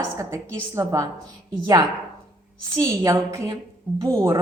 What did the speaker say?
Ласка, такі слова, як сіялки, борошно.